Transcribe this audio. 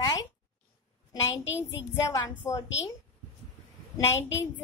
5, 19 6 114, 19.